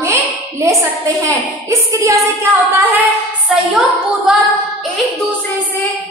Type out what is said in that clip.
में ले सकते हैं। इस क्रिया से क्या होता है, सहयोग पूर्वक एक दूसरे से।